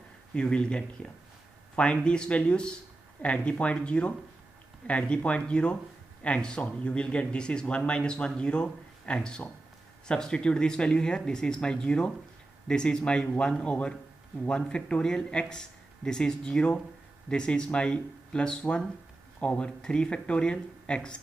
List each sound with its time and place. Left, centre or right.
0.3 s speech: centre